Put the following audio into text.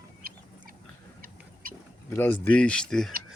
Biraz değişti.